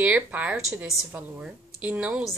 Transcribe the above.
Ter parte desse valor e não usar.